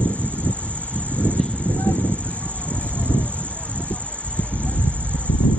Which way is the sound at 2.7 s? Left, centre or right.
Left.